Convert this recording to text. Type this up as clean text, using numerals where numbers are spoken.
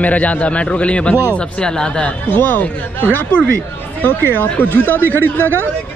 मेरा जहाँ था मेट्रो गली में बंद है, सबसे आलादा है। वाह, रैपर भी। ओके, आपको जूता भी खरीदना का।